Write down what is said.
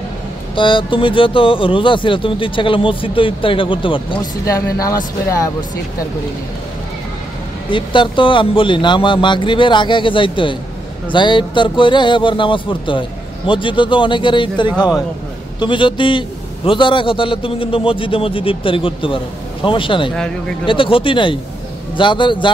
তা তুমি যেহেতু রোজা ছিল, তুমি তো ইচ্ছা করলে মসজিদে ইফতারিটা করতে পারতে। মসজিদে আমি নামাজ পড়ে আয়া পড়ছি, ইফতার করিনি। ইফতার তো আমি বলি না, মাগরিবের আগে আগে যাইতে হয়, যাই ইফতার কইরা এবার নামাজ পড়তে হয়। মসজিদে তো অনেকের ইফতারি খাওয়া হয়। তুমি যদি রোজা রাখো তাহলে তুমি কিন্তু মসজিদে মসজিদে ইফতারি করতে পারো, সমস্যা নাই, এতে ক্ষতি নাই। যাদের।